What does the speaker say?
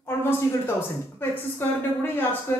Almost equal to 1000. അപ്പോൾ X സ്ക്വയറിന്റെ കൂടെ ഈ ആർ സ്ക്വയർ.